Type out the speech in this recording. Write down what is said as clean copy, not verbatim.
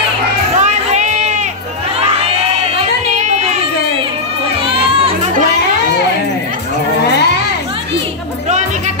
Ronnie! Ano name mo, baby girl? Wen! Wen! Ronnie.